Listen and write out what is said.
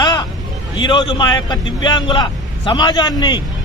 ఈరోజు మా యొక్క దివ్యాంగుల సమాజాన్ని